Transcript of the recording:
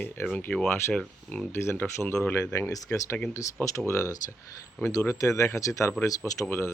এবং কি ওয়াশের ডিজাইনটা সুন্দর হলে দেখেন স্কেচটা কিন্তু স্পষ্ট বোঝা যাচ্ছে। আমি দূরের থেকে দেখাচ্ছি, তারপরে স্পষ্ট বোঝা যাচ্ছে।